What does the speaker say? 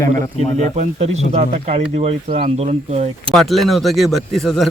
मदत केलेली आहे, पण तरी सुद्धा आता काळी दिवाळीचं आंदोलन एक वाटले नव्हतं की 32,000.